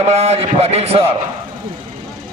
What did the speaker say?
Patil sir.